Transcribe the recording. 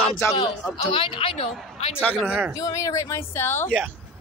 I'm talking. Oh, I know. Talking to her. Do you want me to rate myself? Yeah.